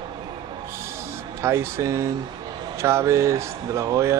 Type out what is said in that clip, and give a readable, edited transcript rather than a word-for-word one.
Tyson, Chavez, De La Hoya.